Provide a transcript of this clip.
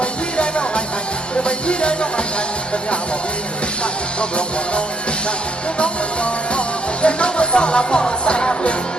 ไปที่ได้น้องไอ้ไข่ไปที่ได้น้องไอ้ไข่สัญญาบอกพี่ไปรับรองว่าน้องได้น้องมาสอง น้องมาสองละพอสา